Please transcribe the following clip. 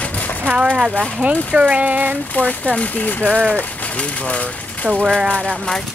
Tower has a hankering for some dessert. Dessert. So we're at a Marks.